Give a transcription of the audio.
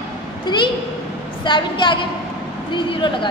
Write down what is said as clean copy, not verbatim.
3 7 के आगे 3 0 लगा।